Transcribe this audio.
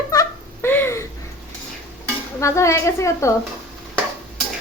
ভাজা হয়ে গেছে তো।